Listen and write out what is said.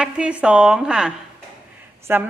กที่สองค่ะ สำ